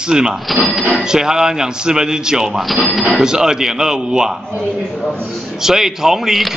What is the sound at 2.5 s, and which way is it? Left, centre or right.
Speech, centre.